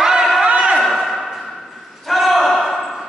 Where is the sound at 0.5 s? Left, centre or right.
Right.